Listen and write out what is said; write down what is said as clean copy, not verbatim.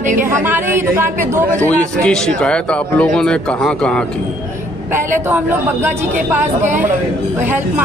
देंगे। हमारे ही दुकान पे 2 बजे। तो इसकी शिकायत आप लोगों ने कहाँ कहाँ की? पहले तो हम लोग बग्गा जी के पास गए हेल्प।